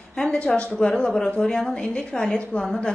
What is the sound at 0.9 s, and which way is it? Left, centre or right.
A woman's voice, centre.